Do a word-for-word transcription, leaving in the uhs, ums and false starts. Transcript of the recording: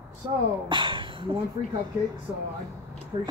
So, you won free cupcake, so I'm pretty